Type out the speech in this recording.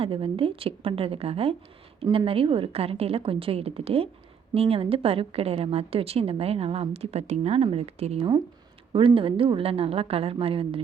அது வந்து செக் பண்ணுறதுக்காக இந்த மாதிரி ஒரு கரண்டியில் கொஞ்சம் எடுத்துகிட்டு நீங்கள் வந்து பருப்பு கடையிற மத்து வச்சு இந்த மாதிரி நல்லா அமுத்தி பார்த்திங்கன்னா நம்மளுக்கு தெரியும் உளுந்து வந்து உள்ளே நல்லா கலர் மாதிரி வந்துருந்துச்சு.